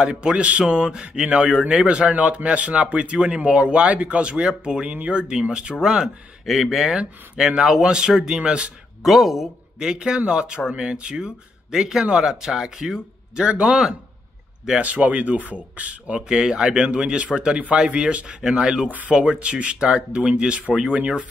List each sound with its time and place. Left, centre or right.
0.0 s speech: centre
6.4 s speech: centre; by 8.7 s right
9.0 s speech: centre
9.8 s speech: centre
13.7 s speech: centre
14.8 s speech: right
16.2 s speech: centre
18.9 s speech: right
19.1 s speech: centre